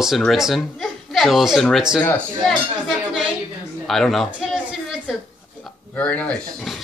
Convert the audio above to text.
Ritson. Tillis and Ritson. Yes. Yes, is that the name? I don't know. Tillis and Ritson. Very nice.